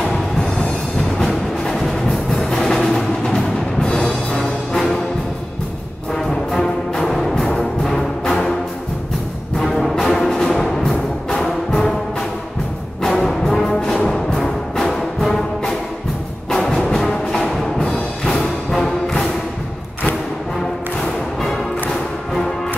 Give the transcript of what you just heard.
(no speech)